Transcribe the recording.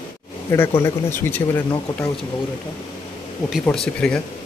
ଏଟା କଲେ କଲେ ଶୁଇଛେ ବେଲେ ନଖ କଟା ହଉଛେ ବାବୁର, ଏଟା ଉଠି ପଡ଼ସି ଫେର୍।